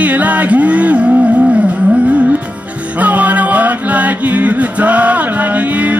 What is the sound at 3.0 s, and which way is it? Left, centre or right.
Music, right.